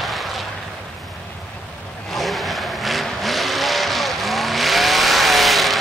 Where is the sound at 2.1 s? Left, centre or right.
Centre.